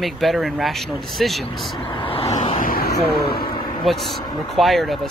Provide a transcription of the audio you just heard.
Make better and rational decisions for what's required of us.